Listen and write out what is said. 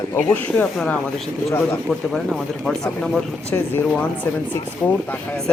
অবশ্যই আপনারা আমাদের সাথে যোগাযোগ করতে পারেন। আমাদের হোয়াটসঅ্যাপ নাম্বার হচ্ছে 01764।